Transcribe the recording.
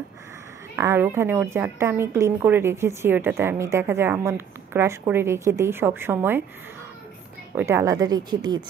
আর ওখানে ওর জারটা আমি ক্লিন করে রেখেছি, ওটাতে আমি দেখা যায় আমন্ড ক্রাশ করে রেখে দিই সব সময়, ওইটা আলাদা রেখে দিয়েছি।